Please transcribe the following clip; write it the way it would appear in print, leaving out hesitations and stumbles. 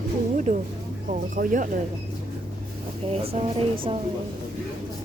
โอ้ดูของเขาเยอะเลยว่ะโอเค sorry sorry.